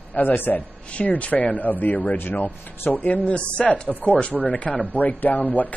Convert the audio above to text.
As I said, huge fan of the original. So in this set, of course, we're going to kind of break down what